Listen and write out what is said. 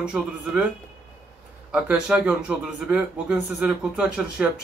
Görmüş olduğunuz gibi arkadaşlar, görmüş olduğunuz gibi bugün sizlere kutu açılışı yapacağım.